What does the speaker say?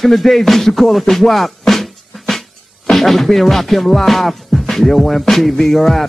In the days, we used to call it the WAP. Eric B and Rakim live. Yo, MTV Rap.